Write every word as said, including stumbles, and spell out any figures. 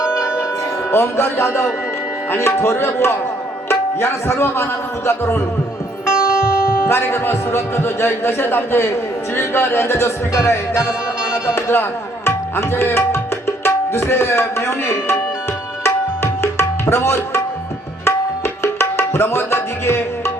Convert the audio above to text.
ओमकार जाधव आणि थोरवे बुवा यांना सर्व मानाचा मुद्दा करून कार्यक्रमाला सुरुवात करतो. जय. तसेच आमचे चिविलकर यांचा जो स्पीकर आहे, त्यांना सुद्धा मानाचा मुद्रा. आमचे दुसरे मेवणे प्रमोद प्रमोद दिघे.